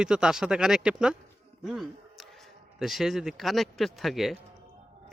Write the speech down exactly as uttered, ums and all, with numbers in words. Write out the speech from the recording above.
তো তার সাথে কানেক্টেড না? হুম। তো সে যদি কানেক্টেড থাকে।